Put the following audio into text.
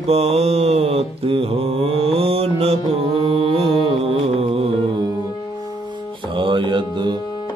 बात हो न हो, शायद।